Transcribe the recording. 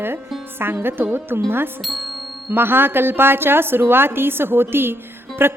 सांगतो तुम्हास. महाकल्पाच्या सुरुवातीस होती.